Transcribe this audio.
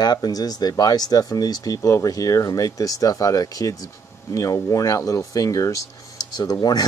Happens is they buy stuff from these people over here who make this stuff out of kids' worn out little fingers. So the worn